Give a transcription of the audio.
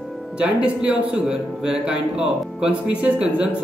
Giant display of sugar were a kind of conspicuous consumption.